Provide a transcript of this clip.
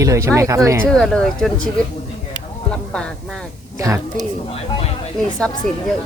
เลยใช่ไหมครับแม่ ไม่เคยเชื่อเลยจนชีวิต ลำบากมากจากที่ มีทรัพย์สินเยอะ